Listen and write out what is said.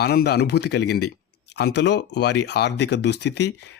ఆనంద అనుభూతి కలిగింది. అంతలో వారి ఆర్థిక దుస్థితి,